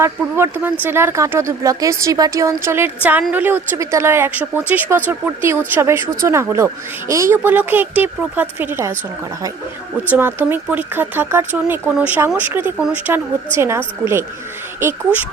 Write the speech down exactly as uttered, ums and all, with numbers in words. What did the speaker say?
পূর্ব বর্ধমান জেলার কাটোয়া দু ব্লকের শ্রীবাটি অঞ্চলের চান্ডুলি উচ্চ বিদ্যালয়ের একশো পঁচিশ বছর পূর্তি উৎসবের সূচনা হলো। এই উপলক্ষে একটি প্রভাত ফেরির আয়োজন করা হয়। উচ্চ মাধ্যমিক পরীক্ষা থাকার জন্য কোনো সাংস্কৃতিক অনুষ্ঠান হচ্ছে না স্কুলে। একুশ।